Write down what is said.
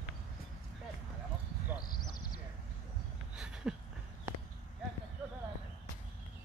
Gyertek közelebb!